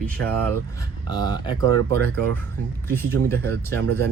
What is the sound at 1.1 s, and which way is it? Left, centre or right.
Speech, centre.